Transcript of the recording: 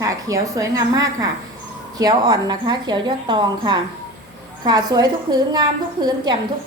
ค่ะ เขียวสวยงามมากค่ะ เขียวอ่อนนะคะ เขียวยอดตองค่ะ ค่ะสวยทุกผืนงามทุกผืนแจ่มทุก